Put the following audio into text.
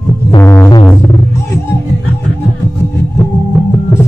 (no speech)